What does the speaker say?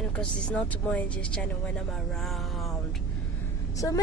Because it's not Mo Angel's channel when I'm around. So.